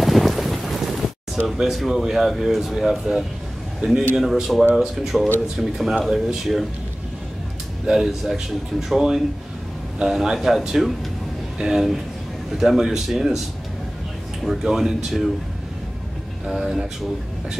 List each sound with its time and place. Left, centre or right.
0.0 s boat: centre
1.6 s speech: centre
3.8 s a man's voice: right
4.2 s speech: centre
7.8 s speech: centre
14.4 s speech: centre
16.4 s speech: centre